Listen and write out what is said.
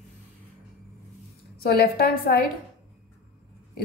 So left hand side.